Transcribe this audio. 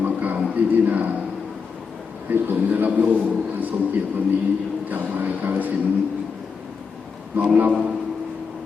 รมการที่พิจารณา ให้ผมได้รับโล่อันทรงเกียรติวันนี้จากมหาวิทยาลัยกาฬสินธุ์ น้อมรับ